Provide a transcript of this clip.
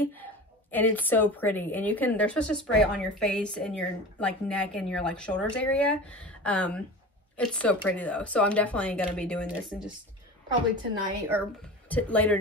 And it's so pretty. And you can, they're supposed to spray it on your face and your like neck and your like shoulders area. It's so pretty though. So I'm definitely gonna be doing this and just probably tonight or later.